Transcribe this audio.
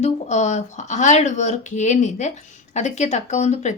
Hard work ಏನಿದೆ ಅದಕ್ಕೆ ತಕ್ಕ ಒಂದು.